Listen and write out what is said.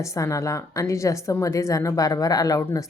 स्थानाला आणि जास्त मध्ये जाणं बार बार अलाउड नसतं.